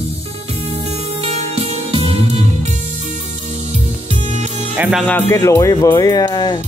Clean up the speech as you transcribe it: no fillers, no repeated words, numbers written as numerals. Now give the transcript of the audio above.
Em đang kết nối với.